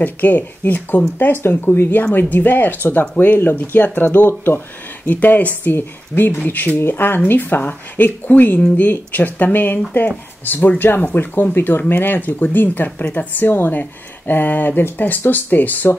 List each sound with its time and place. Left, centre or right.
0.0 s a woman's voice: left